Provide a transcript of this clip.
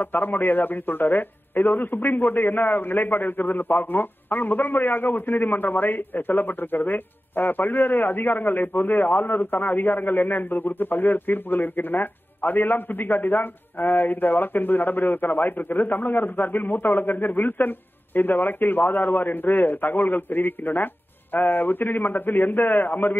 தர முடியாது அப்படின்னு சொல்றாரு. இது வந்து சுப்ரீம் கோர்ட் என்ன நிலைப்பாடு இருக்கிறதுன்னு பார்க்கணும். ஆனால் முதல் முறையாக உச்சநீதிமன்றம் வரை செல்லப்பட்டிருக்கிறது. பல்வேறு அதிகாரங்கள், இப்ப வந்து ஆளுநருக்கான அதிகாரங்கள் என்ன என்பது குறித்து பல்வேறு தீர்ப்புகள் இருக்கின்றன. அதையெல்லாம் சுட்டிக்காட்டி தான் இந்த வழக்கு என்பது நடைபெறுவதற்கான வாய்ப்பு இருக்கிறது. தமிழக அரசு சார்பில் மூத்த வழக்கறிஞர் வில்சன் இந்த வழக்கில் வாதாடுவார் என்று தகவல்கள் தெரிவிக்கின்றன. உச்சநீதிமன்றத்தில் எந்த அமர்வில்